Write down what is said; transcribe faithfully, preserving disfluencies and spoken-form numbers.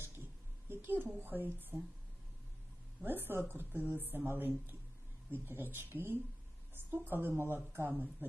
Які рухаються. Весело крутилися маленькі вітрячки, стукали молотками.